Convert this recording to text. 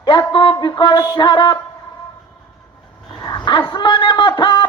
এত বিকট চেহারা, আসমানে মাথা।